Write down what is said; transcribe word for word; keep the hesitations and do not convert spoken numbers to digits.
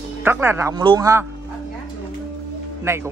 Rất là rộng luôn ha. Này cũng.